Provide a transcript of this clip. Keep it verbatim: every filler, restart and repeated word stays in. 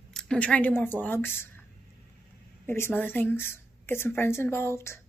I'm gonna try and do more vlogs, maybe some other things, get some friends involved.